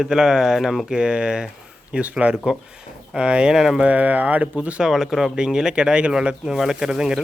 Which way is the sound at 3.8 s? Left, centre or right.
Right.